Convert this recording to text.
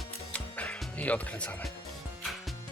I odkręcamy.